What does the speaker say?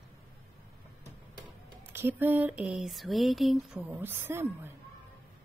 Kipper is waiting for someone.